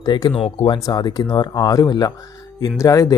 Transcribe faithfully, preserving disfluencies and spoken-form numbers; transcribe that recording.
പുറത്തേക്ക് നോക്കുവാൻ സാധിക്കുന്നവർ ആരുമില്ല. ഇന്ദ്രാദി.